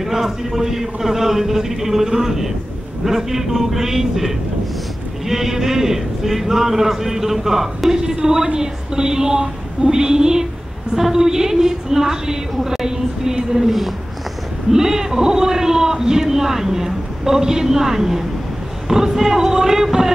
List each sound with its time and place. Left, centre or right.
0.0 s speech: centre